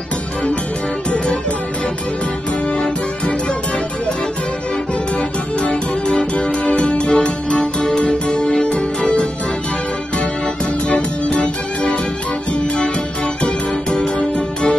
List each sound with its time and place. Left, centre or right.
1.1 s music: left
5.6 s music: left
10.9 s music: left
13.9 s music: left